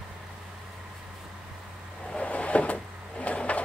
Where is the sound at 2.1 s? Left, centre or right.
Left.